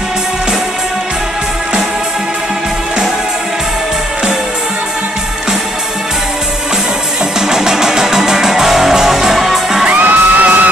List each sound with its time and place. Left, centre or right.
7.3 s music: centre
9.8 s music: right